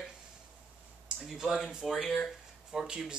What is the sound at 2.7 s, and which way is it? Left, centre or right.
Speech, centre.